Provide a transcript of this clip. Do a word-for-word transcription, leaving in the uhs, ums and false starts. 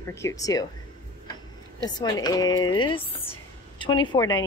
Super cute too. This one is twenty-four ninety-nine.